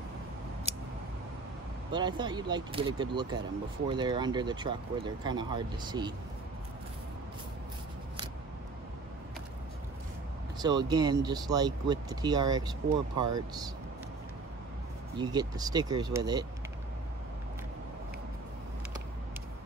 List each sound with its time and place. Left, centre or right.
0.7 s a sound: centre
1.9 s speech: centre
10.6 s speech: centre
15.1 s speech: centre